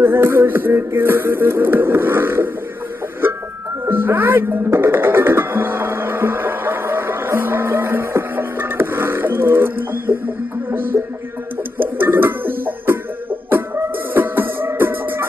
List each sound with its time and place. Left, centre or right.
0.0 s music: right
3.8 s music: right
12.0 s music: right
14.1 s music: right